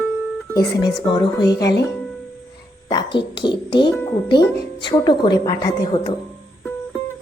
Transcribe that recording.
SMS বড় হয়ে গেলে তাকে কেটে কুটে ছোট করে পাঠাতে হতো।